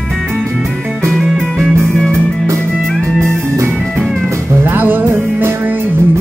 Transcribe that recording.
Well, I would marry you.